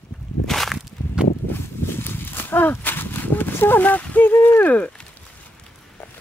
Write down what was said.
あ、こっちはなってる。